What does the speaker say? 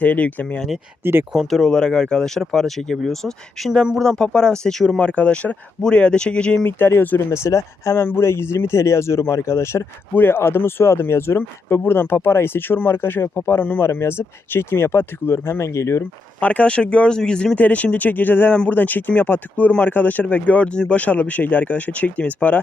TL yükleme, yani direkt kontör olarak arkadaşlar para çekebiliyorsunuz. Şimdi ben buradan Papara seçiyorum arkadaşlar. Buraya da çekeceğim miktarı yazıyorum mesela. Hemen buraya 120 TL yazıyorum arkadaşlar. Buraya adımı soyadımı yazıyorum ve buradan Papara'yı seçiyorum arkadaşlar ve Papara numaramı yazıp çekim yapa tıklıyorum. Hemen geliyorum. Arkadaşlar gördüğünüz gibi 120 TL şimdi çekeceğiz. Hemen buradan çekim yapa tıklıyorum arkadaşlar ve gördüğünüz gibi başarılı bir şekilde arkadaşlar çektiğimiz para.